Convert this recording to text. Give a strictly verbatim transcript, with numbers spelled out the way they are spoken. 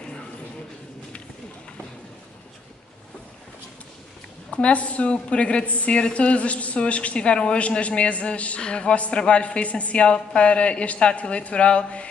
Começo por agradecer a todas as pessoas que estiveram hoje nas mesas. O vosso trabalho foi essencial para este ato eleitoral.